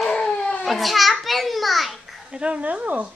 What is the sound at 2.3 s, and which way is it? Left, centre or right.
Speech, right.